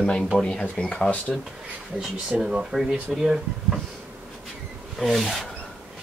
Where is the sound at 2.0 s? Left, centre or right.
Centre.